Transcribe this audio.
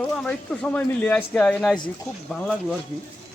আমরা একটু সময় মিলিয়ে আজকে এনে আইছি, খুব ভালো লাগলো আর কি।